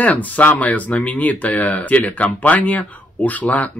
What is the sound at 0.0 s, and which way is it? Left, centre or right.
Speech, left.